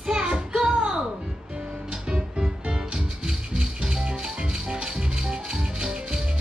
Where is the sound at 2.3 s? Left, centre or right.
Right.